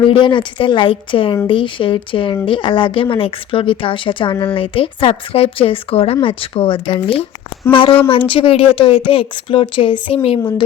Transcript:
Video నచ్చితే like చేయండి, share చేయండి. అలాగే మన explore with ASHA channel అయితే సబ్స్క్రైబ్ చేసుకోవడం మర్చిపోవద్దండి. మరో మంచి వీడియోతో అయితే ఎక్స్ప్లోర్ చేసి మీ ముందు.